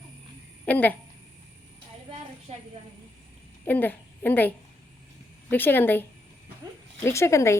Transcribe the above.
ಎಂದೆ? ಎಂದೆ? ಎಂದೈ? ರಿಕ್ಷಾಗೆ ಎಂದೈ? ರಿಕ್ಷಾಕ್ಕೆ ಎಂದೈ?